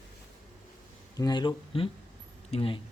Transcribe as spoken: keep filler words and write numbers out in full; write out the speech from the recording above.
ยังไงลูกหึ ยังไง